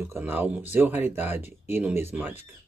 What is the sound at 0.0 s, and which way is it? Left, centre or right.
Speech, centre.